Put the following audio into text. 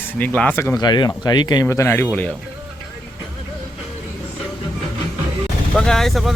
ഇനി ഗ്ലാസ്സൊക്കെ ഒന്ന് കഴുകണം. കഴുകി കഴിയുമ്പോൾ തന്നെ അടിപൊളിയാവും. അപ്പം ഗായ്സ്, അപ്പം.